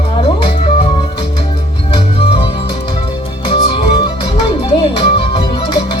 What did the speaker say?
바로 책 하나인데 이 책을.